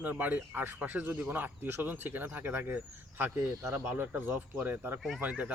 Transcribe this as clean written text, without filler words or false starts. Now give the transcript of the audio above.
আপনার বাড়ির আশপাশে যদি কোনো আত্মীয় স্বজন সেখানে থাকে, তারা ভালো একটা জব করে, তারা কোম্পানিতে।